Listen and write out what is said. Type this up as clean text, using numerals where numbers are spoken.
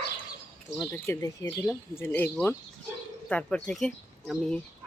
তোমাদেরকে দেখিয়ে দিলাম যে এই বন। তারপর থেকে আমি।